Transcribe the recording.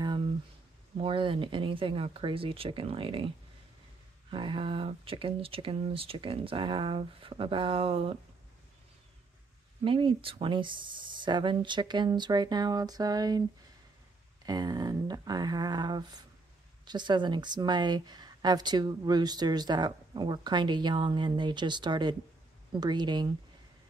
Am more than anything a crazy chicken lady. I have chickens, chickens, chickens. I have about maybe 27 chickens right now outside. And I have, just as an I have two roosters that were kind of young and they just started breeding.